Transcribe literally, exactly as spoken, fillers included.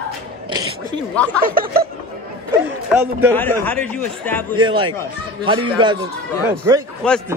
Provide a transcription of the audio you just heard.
What do you mean, why? That was a dumb question. How did, how did you establish? Yeah, like, how do you guys? Bro, great question.